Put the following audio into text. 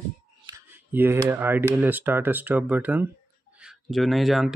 ये है ideal start stop button. जो नहीं जानते।